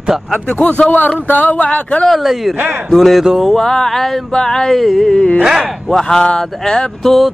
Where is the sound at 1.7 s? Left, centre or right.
Left.